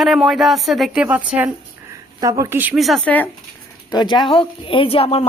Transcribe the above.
এখানে ময়দা আছে দেখতে পাচ্ছেন, তারপর কিশমিশ আছে। তো যাই হোক, এই যে আমার।